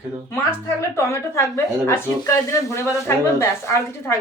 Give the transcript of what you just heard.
মাছ থাকলে টমেটো থাকবে, আর শীতকালের দিনে ধনে পাতা থাকবে, ব্যাস, আর কিছু থাকবে।